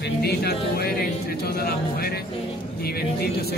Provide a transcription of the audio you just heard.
Bendita tú eres entre todas las mujeres y bendito es el